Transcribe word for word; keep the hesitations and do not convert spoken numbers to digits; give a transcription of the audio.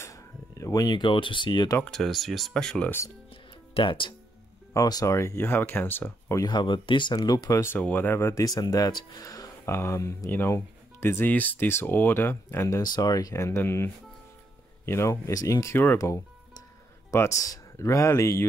When you go to see your doctors, your specialist, that, oh, sorry, you have a cancer, or you have a this and lupus or whatever, this and that, um, you know, disease, disorder, and then sorry, and then, you know, it's incurable. But rarely you